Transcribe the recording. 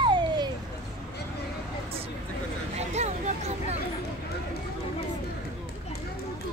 Hey!